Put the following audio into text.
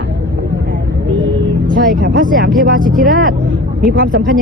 8 ปี ใช่ค่ะ พระสยามเทวาสิทธิราช มีความสำคัญ